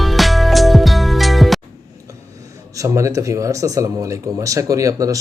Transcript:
সম্মানিত ভিউয়ার্স, আসসালামু আলাইকুম। আশা করি আপনারা